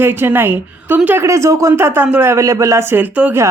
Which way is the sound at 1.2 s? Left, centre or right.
Right.